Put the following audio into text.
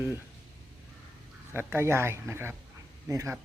ศาลตายายนะครับ นี่ครับ